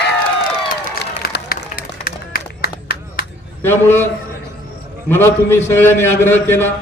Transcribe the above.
त्यामुळं मला तुम्ही सगळ्यांनी आग्रह केला.